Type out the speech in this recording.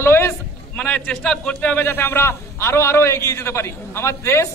Always মানে চেষ্টা করতে হবে যাতে আমরা আরো আরো এগিয়ে যেতে পারি। আমার দেশ।